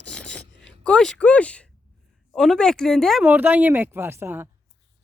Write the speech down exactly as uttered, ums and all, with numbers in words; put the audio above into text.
Koş koş. Onu bekliyorsun değil mi? Oradan yemek var sana.